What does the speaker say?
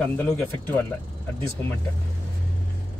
அந்தளவுக்கு எஃபெக்டிவாக இல்லை at this moment.